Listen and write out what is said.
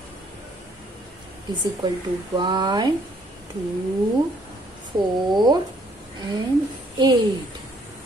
Is equal to 1, 2, 4 and 8.